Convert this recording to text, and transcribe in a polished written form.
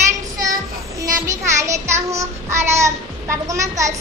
Friends, मैं भी खा लेता हूँ और पापा को मैं कल।